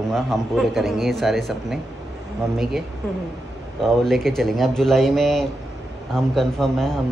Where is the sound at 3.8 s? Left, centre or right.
Centre.